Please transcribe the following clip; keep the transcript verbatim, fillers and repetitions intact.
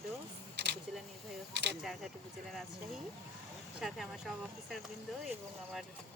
উপজেলা নির্বাহী অফিসার, চারঘাট উপজেলা, রাজশাহী, সাথে আমার সব অফিসারবৃন্দ এবং আমার।